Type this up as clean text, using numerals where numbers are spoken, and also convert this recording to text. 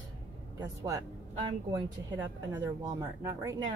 Guess what? I'm going to hit up another Walmart. Not right now.